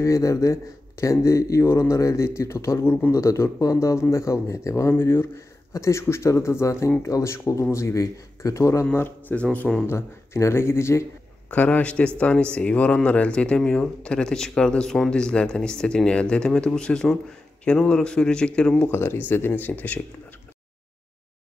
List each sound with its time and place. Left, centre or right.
0.0 s speech: left
3.1 s speech: left
9.3 s speech: centre
9.8 s speech: left
11.5 s speech: centre
18.9 s speech: left